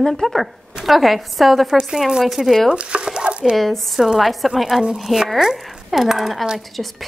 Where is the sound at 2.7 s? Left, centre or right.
Right.